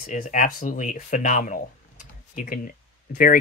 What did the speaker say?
Is absolutely phenomenal. You can very